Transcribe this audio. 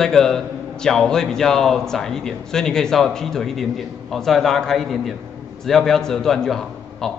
那个脚会比较窄一点，所以你可以稍微劈腿一点点，好，再拉开一点点，只要不要折断就好。好。